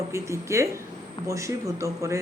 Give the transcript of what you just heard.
প্রকৃতিকে বশীভূত করে।